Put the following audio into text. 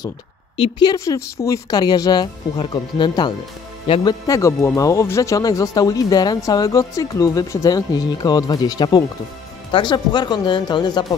I pierwszy swój w karierze Puchar Kontynentalny. Jakby tego było mało, Wrzecionek został liderem całego cyklu, wyprzedzając Niźnika o 20 punktów. Także Puchar Kontynentalny.